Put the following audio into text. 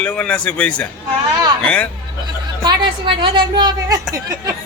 લેવાના છે પૈસા? હા. હે? પાડોશી માં વધારે ન આપે.